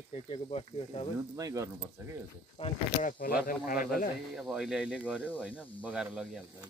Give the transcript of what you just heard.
छेकिएको बस्ती हो सबै। हिउँदमै गर्नुपर्छ कि यो चाहिँ। 5-7वटा खोला छन्, खाडा बर्खामा गर्दा खोला। चाहिँ अब अहिले अहिले गऱ्यो होइन, बगाएर लगिहाल्छ।